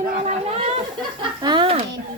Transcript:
อะไรนะ